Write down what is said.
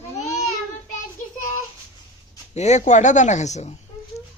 এ কয়টা দানা খাইছো?